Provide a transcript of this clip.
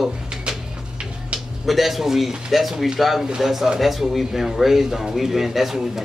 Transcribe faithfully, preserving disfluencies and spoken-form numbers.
But that's what we that's what we striving, because that's all that's what we've been raised on. We've been that's what we've been.